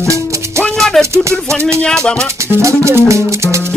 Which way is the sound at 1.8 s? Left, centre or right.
Centre.